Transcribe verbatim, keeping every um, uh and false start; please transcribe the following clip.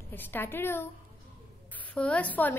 Let's start video. First forming.